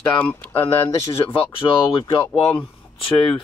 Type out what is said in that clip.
Stamp, and then this is at Vauxhall. We've got 1, 2,